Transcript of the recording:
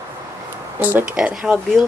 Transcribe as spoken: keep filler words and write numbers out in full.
And look at how beautiful.